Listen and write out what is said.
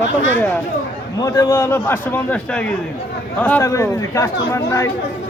কত করে? মোটে বলো 550 টাকা কেজি। সস্তা করে দিচ্ছি, কাস্টমার নাই।